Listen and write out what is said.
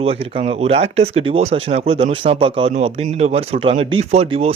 உருவாக்கியிருக்காங்க. ஒரு ஆக்டர்ஸ்க்கு டிவோர்ஸ் ஆச்சுன்னா கூட தனுஷ் தான் காரணம் அப்படின்ற மாதிரி சொல்கிறாங்க. D for divorce.